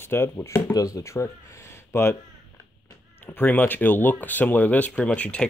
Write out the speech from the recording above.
Instead, which does the trick. But pretty much it'll look similar to this. Pretty much you take